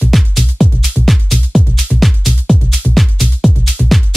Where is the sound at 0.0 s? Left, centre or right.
Centre.